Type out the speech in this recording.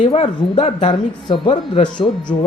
એવા રૂડા ધાર્મિક સભર દ્રશ્યો જોવા.